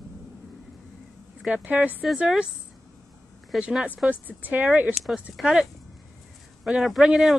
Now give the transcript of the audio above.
He's got a pair of scissors because you're not supposed to tear it, you're supposed to cut it. We're going to bring it in. We're